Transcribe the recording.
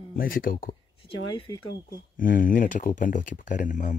Maifika huko? Sijawahi fika huko. Mimi natoka upande wa Kipkaren, mama.